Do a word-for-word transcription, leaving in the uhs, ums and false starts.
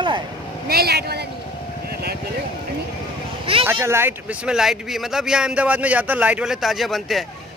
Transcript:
नहीं, लाइट वाला नहीं है। अच्छा, लाइट, इसमें लाइट भी, मतलब यहाँ अहमदाबाद में ज़्यादातर लाइट वाले ताजिया बनते हैं।